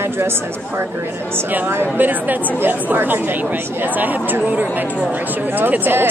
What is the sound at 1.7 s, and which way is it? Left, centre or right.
Speech, right.